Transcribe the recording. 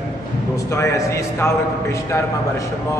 دوستای عزیز، طوری که پیشتر ما برای شما.